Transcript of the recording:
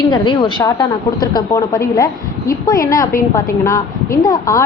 அப்படிங்கிறதையும் ஒரு ஷார்ட்டாக நான் கொடுத்துருக்கேன் போன பதிவில். இப்போ என்ன அப்படின்னு பார்த்தீங்கன்னா, இந்த